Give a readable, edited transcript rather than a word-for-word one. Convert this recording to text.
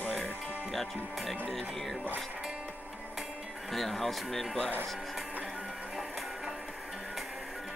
Player. Got you pegged in here, Buster. Yeah, house is made of glass.